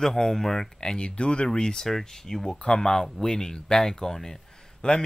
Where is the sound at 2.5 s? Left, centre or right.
Left.